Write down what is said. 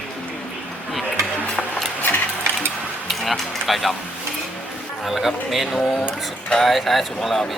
นะไก่ดำ มาแล้วครับ เมนูสุดท้ายท้ายสุดของเรา